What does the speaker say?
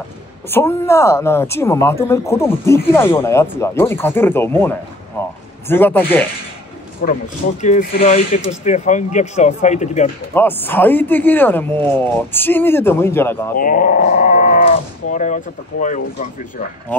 そんなチームをまとめることもできないようなやつが世に勝てると思うなよ。図が高え。これはもう処刑する相手として反逆者は最適であると。あ、最適だよね。もう血見せてもいいんじゃないかなと思う。これはちょっと怖い、王冠選手が。